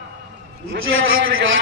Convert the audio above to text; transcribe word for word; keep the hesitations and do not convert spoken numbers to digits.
ఉద్యోగానికి.